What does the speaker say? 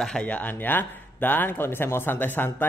Pencahayaan ya. Dan kalau misalnya mau santai-santai.